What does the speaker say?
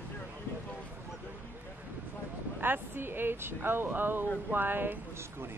S-C-H-O-O-Y.